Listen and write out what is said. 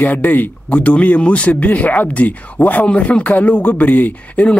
Gaadhay. Guddoomiye Muuse Biixi Cabdi waxauu marxuumka Alle uga baryey inuu.